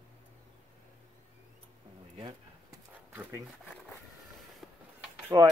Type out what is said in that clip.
There we go, dripping. Right,